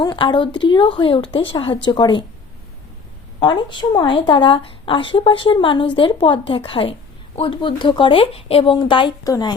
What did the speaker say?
আরও দৃঢ় হয়ে উঠতে সাহায্য করে। অনেক সময় তারা আশেপাশের মানুষদের পথ দেখায়, উদ্বুদ্ধ করে এবং দায়িত্ব নেয়।